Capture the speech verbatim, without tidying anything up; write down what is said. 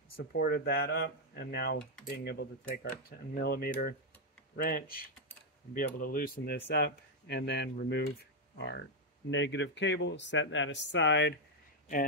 Supported that up, and now being able to take our ten millimeter wrench and be able to loosen this up and then remove our negative cable, set that aside. And